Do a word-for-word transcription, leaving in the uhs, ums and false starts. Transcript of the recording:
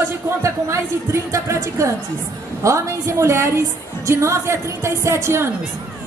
Hoje conta com mais de trinta praticantes, homens e mulheres de nove a trinta e sete anos.